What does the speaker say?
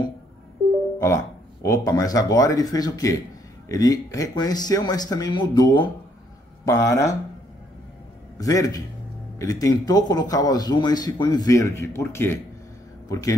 Olha lá. Opa, mas agora ele fez o quê? Ele reconheceu, mas também mudou para verde. Ele tentou colocar o azul, mas ficou em verde. Por quê? Porque